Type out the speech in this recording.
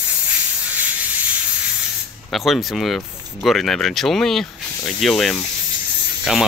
Находимся мы в городе Набережные Челны. Делаем КамАЗ.